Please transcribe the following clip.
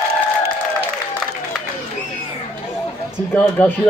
Tikagashira.